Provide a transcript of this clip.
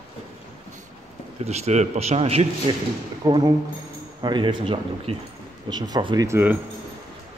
Dit is de passage richting de Kornhonk. Harry heeft een zakdoekje. Dat is zijn favoriete.